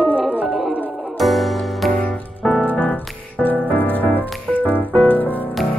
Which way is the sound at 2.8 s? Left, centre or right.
Left.